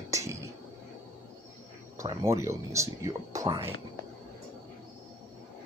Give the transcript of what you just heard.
Primordial means you're prime.